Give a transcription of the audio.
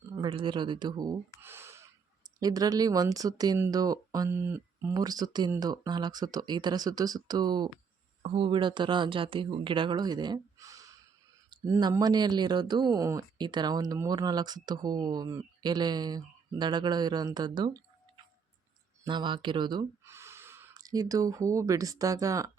ಬೆಳೆದಿರೋದು ಇದು ಹೂವು. ಇದರಲ್ಲಿ ಒಂದು ಸುತ್ತಿಂದು, ಒಂದು ಮೂರು ಸುತ್ತಿಂದು, ನಾಲ್ಕು ಸುತ್ತು, ಈ ಥರ ಸುತ್ತು ಸುತ್ತು ಹೂ ಬಿಡೋ ಥರ ಜಾತಿ ಹೂ ಗಿಡಗಳು ಇದೆ. ನಮ್ಮ ಮನೆಯಲ್ಲಿರೋದು ಈ ಥರ ಒಂದು ಮೂರು ನಾಲ್ಕು ಸುತ್ತು ಹೂವು ಎಲೆ ದಳಗಳು ಇರೋವಂಥದ್ದು ನಾವು ಹಾಕಿರೋದು. ಇದು ಹೂವು ಬಿಡಿಸಿದಾಗ.